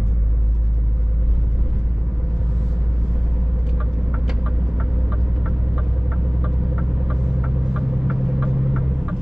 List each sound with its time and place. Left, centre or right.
6.4 s vehicle: centre